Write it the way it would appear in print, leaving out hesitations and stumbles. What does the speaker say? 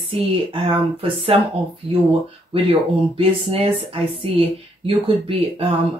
See, for some of you with your own business, I see you could be